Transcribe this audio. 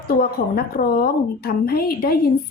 ตัวของนักร้องทำให้ได้ยิน